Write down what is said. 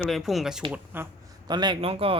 ก็เลยพุ่งกระฉูดเนาะตอนแรกน้องก็